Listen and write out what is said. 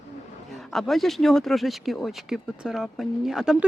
А бачиш, в нього трошечки очки поцарапані, ні? А там.